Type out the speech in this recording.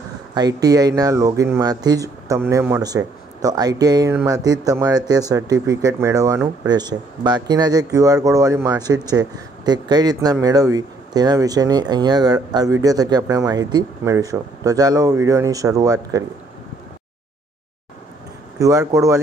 આઈટીઆઈના લોગિનમાંથી જ તમને મળશે. તો આઈટીઆઈમાંથી જ તમારે તે સર્ટિફિકેટ મેળવવાનું રહેશે. બાકીના જે ક્યુઆર કોડવાળી માર્કશીટ છે તે કઈ રીતના મેળવવી તેના વિશેની અહીંયા આગળ આ વિડીયો થકી આપણે માહિતી મેળવીશું. તો ચાલો વિડીયોની શરૂઆત કરીએ. ક્યુઆર કોડવાળી.